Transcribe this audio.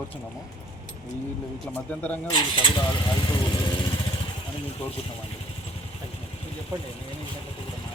కోరుచున్నాము. వీళ్ళు ఇట్లా మధ్యంతరంగా వీళ్ళు చదువులు ఆగిపోకూడదు అని మేము కోరుకుంటున్నామండి. మీరు చెప్పండి, నేను కూడా.